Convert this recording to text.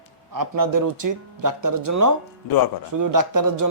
আপনাদের উচিত ডাক্তারের জন্য দোয়া করা। শুধু ডাক্তারের জন্য।